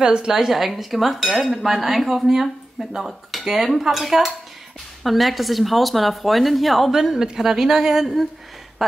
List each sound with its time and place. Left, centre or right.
0.0 s a woman's voice: right
0.3 s cutlery: centre
7.3 s a woman's voice: centre